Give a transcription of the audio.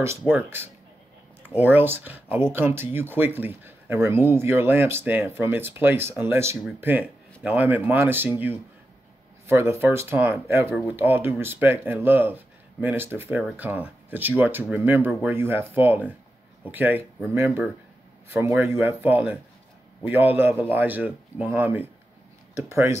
Works, or else I will come to you quickly and remove your lampstand from its place unless you repent. Now I'm admonishing you for the first time ever, with all due respect and love, Minister Farrakhan, that you are to remember where you have fallen. Okay? Remember from where you have fallen. We all love Elijah Muhammad. The praise.